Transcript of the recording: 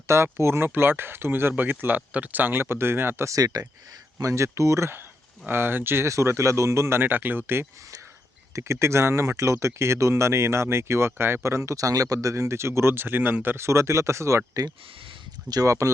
आता पूर्ण प्लॉट तुम्ही जर बघितला तर चांगल्या पद्धतीने आता सेट आहे. म्हणजे तूर जे सुरुवातीला दोन दोन दाणे टाकले होते ते कित्येक जणांना म्हटलं होतं की हे दोन दाणे येणार नाही किंवा काय, परंतु चांगल्या पद्धतीने त्याची ग्रोथ झाली. नंतर सुरुवातीला तसंच वाटते जेव्हा आपण.